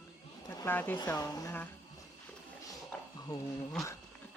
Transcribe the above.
ตะกร้าที่สองนะคะ โอ้โห